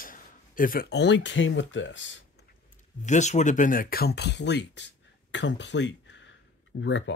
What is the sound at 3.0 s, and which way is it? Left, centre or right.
Speech, left.